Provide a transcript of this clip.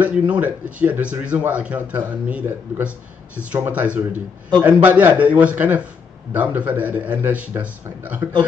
Let you know that actually, yeah, there's a reason why I cannot tell Anmi that, because she's traumatized already. Okay. And but yeah, it was kind of dumb the fact that at the end that she does find out.